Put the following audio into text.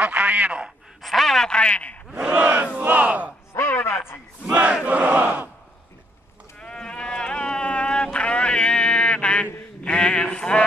Україну! Слава Україні! Героям слава! Слава нації! Смерть ворогам! України і слава!